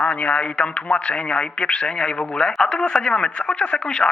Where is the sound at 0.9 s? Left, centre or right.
Left.